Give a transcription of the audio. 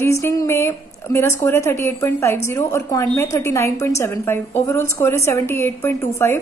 Reasoning में मेरा score है 38.50 और क्वांट में 39.75। ओवरऑल स्कोर है 78.25।